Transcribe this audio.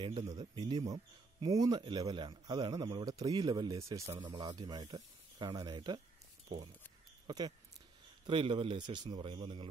വേണ്ടുന്നത് മിനിമം 3 ലെവലാണ്. അതാണ് നമ്മളിവിടെ 3 ലെവൽ ലേസേഴ്സാണ് നമ്മൾ ആദ്യമായിട്ട് കാണാനായിട്ട് പോകുന്നത്. ഓക്കെ, 3 ലെവൽ ലേസേഴ്സ് എന്ന് പറയുമ്പോൾ നിങ്ങൾ